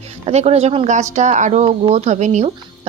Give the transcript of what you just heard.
তাতে করে যখন গাছটা আরও গ্রোথ হবে নিউ,